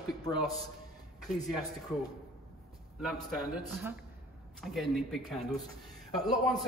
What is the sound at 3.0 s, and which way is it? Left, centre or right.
Speech, centre.